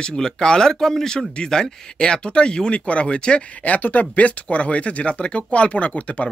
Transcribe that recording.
Colour combination design এতটা unique করা হয়েছে, এতটা বেস্ট করা হয়েছে যেটা আপনারা কেউ কল্পনা করতে পারবেন।